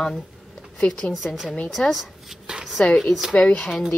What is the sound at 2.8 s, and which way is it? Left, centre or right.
Speech, left.